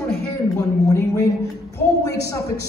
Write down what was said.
On hand one morning when Paul wakes up.